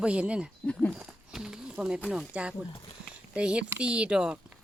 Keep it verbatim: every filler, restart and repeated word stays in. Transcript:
บ่เห็นเลยน่ะ พ่อแม่พี่น้องจ้าพุ่น ได้เฮ็ดสี่ดอก